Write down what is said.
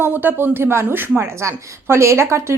মমতাপন্থী মানুষ মারা যান। ফলে এলাকার।